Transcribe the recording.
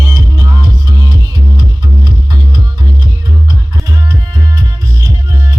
No sleep. I know that you are. I'm shivering.